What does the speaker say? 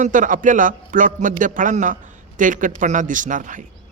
नंतर आपल्याला प्लॉटमध्ये फळांना तेलकटपणा दिसणार नाही.